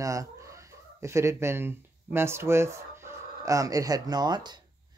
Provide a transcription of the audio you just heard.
If it had been messed with. It had not.